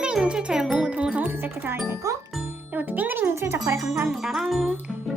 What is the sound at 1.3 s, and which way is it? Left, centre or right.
Speech, right.